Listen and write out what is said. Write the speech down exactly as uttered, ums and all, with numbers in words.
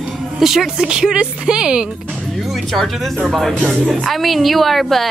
The shirt's the cutest thing. Are you in charge of this or am I in charge of this? I mean, you are, but.